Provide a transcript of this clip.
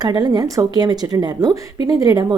കടല ഞാൻ സോക്ക് ചെയ്യാൻ വെച്ചിട്ടുണ്ടായിരുന്നു. പിന്നെ ഇതിലിടാൻ